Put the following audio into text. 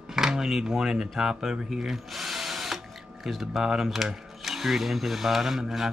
We only need one in the top over here because the bottoms are screwed into the bottom and they're not